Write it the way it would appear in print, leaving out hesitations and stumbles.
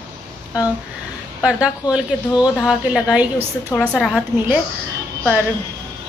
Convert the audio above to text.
पर्दा खोल के धो धा के लगाई कि उससे थोड़ा सा राहत मिले, पर।